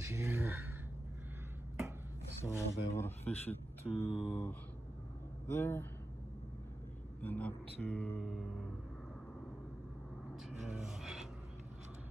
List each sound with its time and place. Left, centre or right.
0.0 s speech: centre
2.4 s speech: centre
7.2 s a man's voice: centre
10.5 s a sound: centre